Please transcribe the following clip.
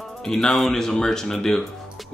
He known as a merchant of death.